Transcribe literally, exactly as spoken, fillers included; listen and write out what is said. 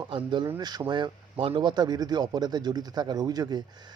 আন্দোলনের সময় মানবতা বিরোধী অপরাধে জড়িত থাকার অভিযোগে।